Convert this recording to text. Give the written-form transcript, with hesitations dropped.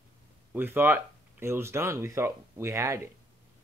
We thought it was done. We thought we had it.